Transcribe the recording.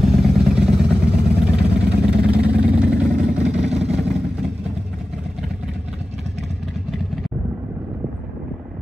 (no speech)